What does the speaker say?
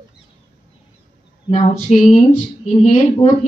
Now change. Inhale both.